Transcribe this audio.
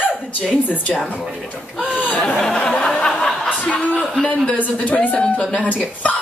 The Jameses Jam. I'm already a bit drunk. Two members of the 27 Club know how to get.